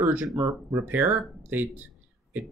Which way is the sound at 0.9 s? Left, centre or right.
Right.